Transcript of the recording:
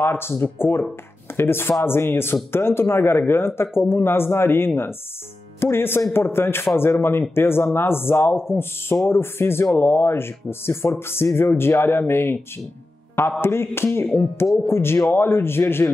Partes do corpo. Eles fazem isso tanto na garganta como nas narinas. Por isso é importante fazer uma limpeza nasal com soro fisiológico, se for possível diariamente. Aplique um pouco de óleo de gergelim.